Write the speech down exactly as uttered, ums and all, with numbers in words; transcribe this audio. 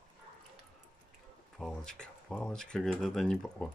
Палочка, палочка, говорит, это не... О,